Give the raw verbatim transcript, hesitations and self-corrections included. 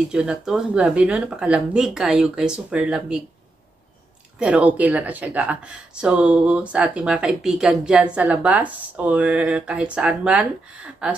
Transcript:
Video na to. Grabe no, napakalamig kayo guys, super lamig. Pero okay lang na siya ga. So, sa ating mga kaibigan dyan sa labas or kahit saan man, uh,